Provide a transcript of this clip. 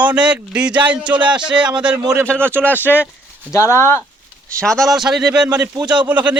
অনেক ডিজাইন চলে আসে আমাদের মরিয়ম শাড়ি চলে আসে। যারা সাদা লাল শাড়ি নেবেন, মানে পূজা উপলক্ষে।